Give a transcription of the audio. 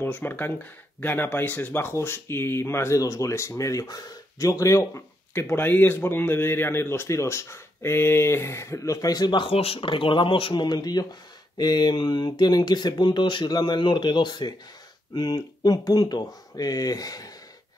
Marcan, gana Países Bajos y más de 2 goles y medio. Yo creo que por ahí es por donde deberían ir los tiros. Los Países Bajos, recordamos un momentillo, tienen 15 puntos, Irlanda del Norte 12. Un punto.